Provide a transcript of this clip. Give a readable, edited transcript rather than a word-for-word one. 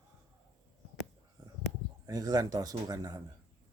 อันนี้คือการต่อสู้กันนะครับ